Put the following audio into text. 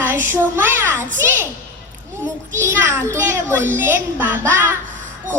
সময় আছে? মুখটি না তুলে বললেন, বাবা।